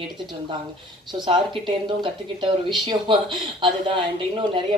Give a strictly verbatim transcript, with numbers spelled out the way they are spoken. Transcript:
எடுத்துட்டு இருந்தாங்க. ஸோ சார்கிட்ட இருந்தும் கற்றுக்கிட்ட ஒரு விஷயம் அதுதான். அண்ட் இன்னும் நிறைய.